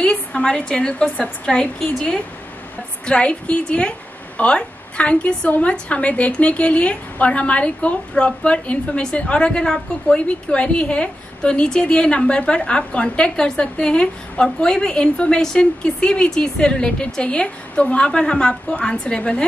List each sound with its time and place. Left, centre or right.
0.0 s a woman's voice: centre